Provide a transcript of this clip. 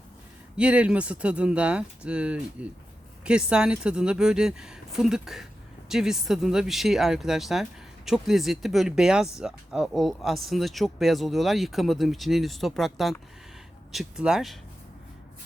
Yer elması tadında, kestane tadında, böyle fındık ceviz tadında bir şey arkadaşlar. Çok lezzetli. Böyle beyaz, aslında çok beyaz oluyorlar. Yıkamadığım için henüz topraktan çıktılar.